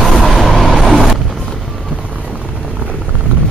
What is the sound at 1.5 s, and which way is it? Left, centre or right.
Music, centre.